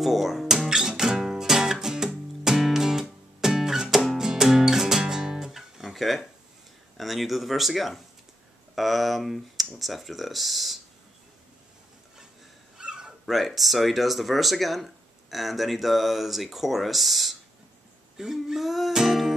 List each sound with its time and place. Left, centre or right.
0.0 s speech: centre
0.7 s music: centre
5.9 s dishes: centre
7.0 s speech: centre
12.7 s dog: centre
13.2 s speech: centre
18.1 s music: centre
18.9 s speech: centre